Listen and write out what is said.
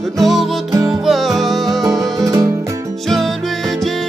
De nos retrouvailles. Je lui dis.